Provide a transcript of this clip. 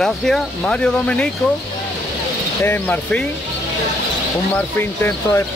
Gracias, Mario Domenico, en Marfín, un marfil intenso.